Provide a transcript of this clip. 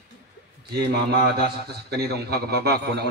Je mama ada saksa sakgni dongpagipaba kona.